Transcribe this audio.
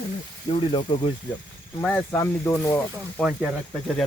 एवढी लोक घुसले. माझ्या सामने दोन वांट्या रक्ताच्या.